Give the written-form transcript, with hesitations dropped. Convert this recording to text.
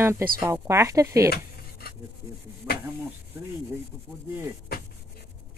Pessoal, quarta-feira. Barramos uns três aí para poder.